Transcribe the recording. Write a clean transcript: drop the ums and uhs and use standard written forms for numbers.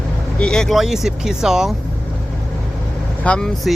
EX 120-2ทำสี